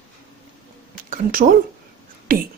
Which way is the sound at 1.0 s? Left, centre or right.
Right.